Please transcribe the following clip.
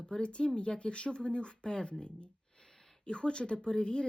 Перед тим, як якщо ви не впевнені і хочете перевірити,